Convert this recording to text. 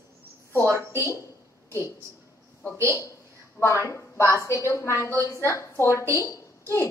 40 kg. Okay, one basket of mango is 40 kg.